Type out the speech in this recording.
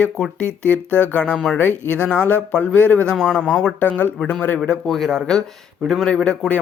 கொட்டி தீர்த்த கனமழை. இதனால் பல்வேறு விதமான மாவட்டங்கள் விடுமுறை விட போகிறார்கள். விடுமுறை விடக்கூடிய